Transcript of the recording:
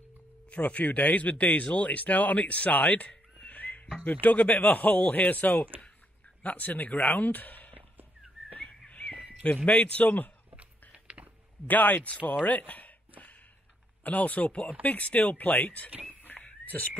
For a few days with diesel. It's now on its side. We've dug a bit of a hole here, so that's in the ground. We've made some guides for it and also put a big steel plate to